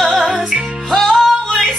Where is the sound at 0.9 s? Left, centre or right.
Centre.